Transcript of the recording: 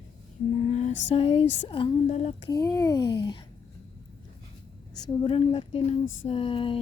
Yung mga size ang lalaki. Sobrang laki ng size.